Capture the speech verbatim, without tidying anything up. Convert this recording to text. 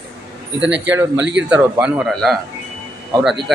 ಇದನ್ನು ಕೇಳೋರು ಮಲಗಿರ್ತಾರೆ ಅವ್ರು ಭಾನುವಾರ ಅಲ್ಲ, ಅವ್ರ ಅಧಿಕಾರಿ.